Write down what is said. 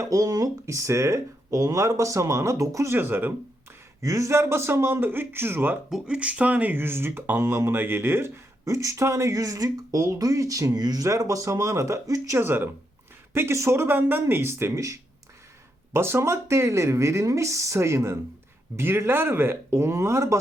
Onluk ise onlar basamağına 9 yazarım. Yüzler basamağında 300 var. Bu 3 tane yüzlük anlamına gelir. 3 tane yüzlük olduğu için yüzler basamağına da 3 yazarım. Peki soru benden ne istemiş? Basamak değerleri verilmiş sayının birler ve onlar